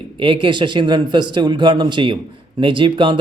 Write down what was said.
AK Saseendran fest ഉദ്ഘാടനം ചെയ്യും. നജീബ്.